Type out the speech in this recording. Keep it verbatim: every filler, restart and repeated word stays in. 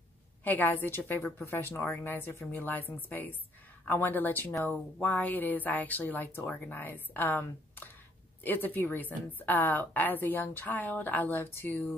Hey guys, it's your favorite professional organizer from Utilizing Space. I wanted to let you know why it is I actually like to organize. Um, it's a few reasons. Uh, as a young child, I loved to